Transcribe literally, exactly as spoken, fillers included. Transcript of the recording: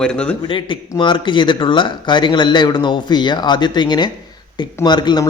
വരുന്നത്. ഇവിടെ tick mark ചെയ്തിട്ടുള്ള കാര്യങ്ങളെല്ലാം ഇവിടുന്ന് ഓഫ് ചെയ്യുക. ആദ്യത്തെ ഇങ്ങനെ ടിക്ക് മാർക്കിൽ നമ്മൾ.